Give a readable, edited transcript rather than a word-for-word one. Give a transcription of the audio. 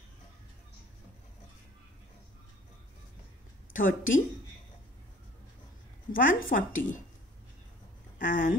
30, 140 and